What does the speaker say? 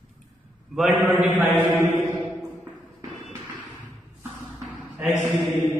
125 degree, x degree.